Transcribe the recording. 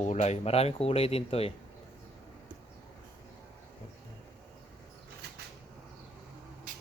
Kulay. Maraming kulay din to eh.